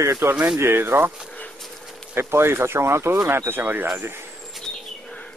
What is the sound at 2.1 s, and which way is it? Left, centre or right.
Speech, right.